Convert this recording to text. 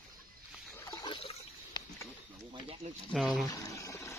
Rồi.